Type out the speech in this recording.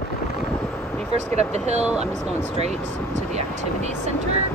When you first get up the hill, I'm just going straight to the activity center.